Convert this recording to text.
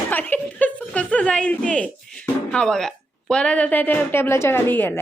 अरे तसं कसं जाईल ते? हा बघा, परत आता त्या टेबलाच्या खाली गेलाय.